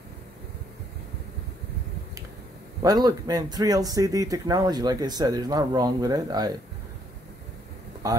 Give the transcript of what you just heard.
But look, man, 3LCD technology, like I said, there's not wrong with it. I